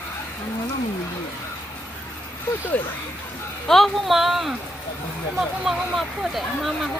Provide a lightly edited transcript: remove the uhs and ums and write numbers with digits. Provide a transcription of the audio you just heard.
ငါတော့မမြင်ဘူး။ ဖွတ်တွေ့လား။အော်ဟိုမှာဟိုမှာဟိုမှာဟိုမှာဖွတ်တယ်အမမဟို။